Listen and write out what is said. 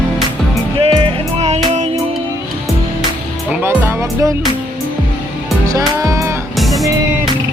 Hindi, ano nga yun yung... Ano ba tawag doon? Sa Damit.